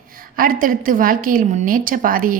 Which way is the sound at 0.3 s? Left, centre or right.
Right.